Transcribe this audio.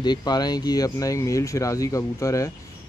देख पा रहे हैं कि ये अपना एक मेल शिराज़ी कबूतर है।